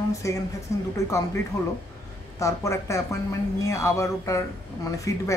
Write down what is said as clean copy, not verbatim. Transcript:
Second vaccine দুটোই complete হলো। তারপর একটা অ্যাপয়েন্টমেন্ট নিয়ে আবার ওটার মানে ফিডব্যাক।